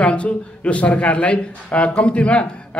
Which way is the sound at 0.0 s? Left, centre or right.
Left.